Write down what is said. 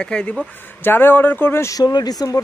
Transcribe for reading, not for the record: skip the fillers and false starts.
দেখাই দিব। যারা অর্ডার করবেন 16 ডিসেম্বর।